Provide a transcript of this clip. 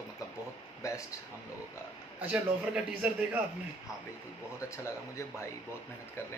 मतलब बहुत बेस्ट हम लोगों का। अच्छा, लोफर का टीजर देखा आपने? हाँ बिल्कुल, बहुत अच्छा लगा मुझे। भाई बहुत मेहनत कर रहे हैं।